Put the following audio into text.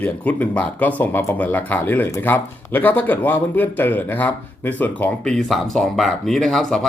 เหรียญครุฑ1 บาทก็ส่งมาประเมินราคาได้เลยนะครับ แล้วก็ถ้าเกิดว่าเพื่อนๆเจอนะครับ ในส่วนของปี 32 แบบนี้นะครับสามารถ